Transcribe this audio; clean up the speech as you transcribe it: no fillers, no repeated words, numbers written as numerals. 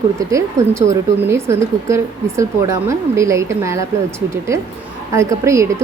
கொடுத்துட்டு கொஞ்சம் ஒரு 2 மினிட்ஸ் வந்து குக்கர் விசில் போடாமல் அப்படியே லைட்டாக மேலாப்பில் வச்சு விட்டுட்டு அதுக்கப்புறம் எடுத்து.